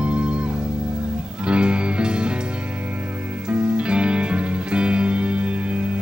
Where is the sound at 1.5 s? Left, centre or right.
Right.